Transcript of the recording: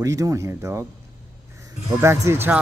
What are you doing here, dog? Go back to your childhood.